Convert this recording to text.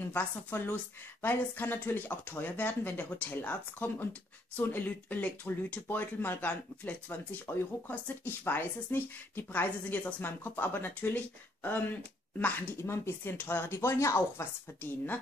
Wasserverlust, weil es kann natürlich auch teuer werden, wenn der Hotelarzt kommt und so ein Elektrolytebeutel mal vielleicht 20 Euro kostet. Ich weiß es nicht. Die Preise sind jetzt aus meinem Kopf, aber natürlich machen die immer ein bisschen teurer. Die wollen ja auch was verdienen, ne?